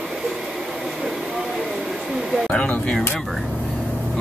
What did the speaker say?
I don't know if you remember.